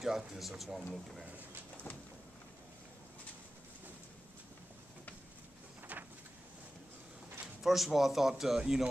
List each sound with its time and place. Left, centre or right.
0.0 s speech: centre
7.6 s speech: centre